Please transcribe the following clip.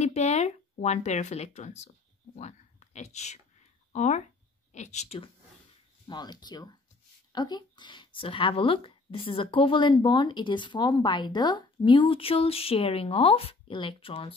Pair, one pair of electrons, so 1 H or H2 molecule. Okay, so have a look. This is a covalent bond. It is formed by the mutual sharing of electrons.